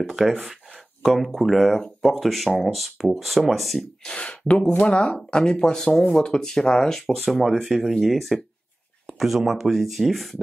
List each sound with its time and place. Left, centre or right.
0.1 s speech: centre
4.0 s speech: left
7.2 s speech: centre